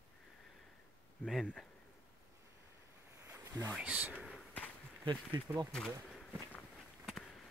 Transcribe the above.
Mint. Nice. Piss people off with it.